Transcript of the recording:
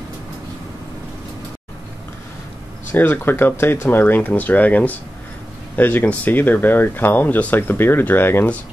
So here's a quick update to my Rankin's dragons. As you can see, they're very calm, just like the bearded dragons.